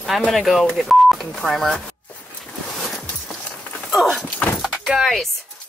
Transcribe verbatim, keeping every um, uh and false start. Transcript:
I'm gonna go get the fucking primer. Ugh. Guys.